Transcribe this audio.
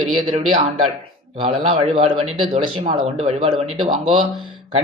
பெரிய திருவடி, ஆண்டாள் இவாளெல்லாம் வழிபாடு பண்ணிட்டு துளசி மாலை கொண்டு வழிபாடு பண்ணிட்டு வாங்கோ.